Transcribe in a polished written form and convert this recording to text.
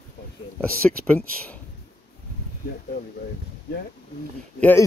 A sixpence. Yeah, early rain. Yeah, it is.